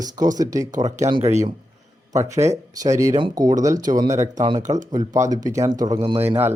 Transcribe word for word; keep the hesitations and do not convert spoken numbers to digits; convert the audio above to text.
Viscosity കുറയ്ക്കാൻ കഴിയും, പക്ഷേ ശരീരം കൂടുതൽ ചുവന്ന രക്താണുക്കൾ ഉൽപ്പാദിപ്പിക്കാൻ തുടങ്ങുന്നതിനാൽ.